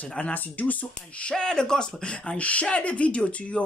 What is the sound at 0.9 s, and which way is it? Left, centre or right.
Speech, left.